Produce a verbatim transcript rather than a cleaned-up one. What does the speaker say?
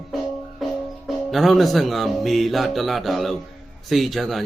နှစ်ထောင့်နှစ်ဆယ့်ငါးမေလတလတာလုံးစိတ်ချမ်းသာ။